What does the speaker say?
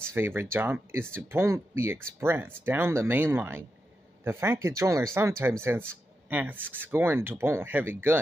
Favorite job is to pull the express down the main line. The Fat Controller sometimes asks Gordon to pull heavy goods.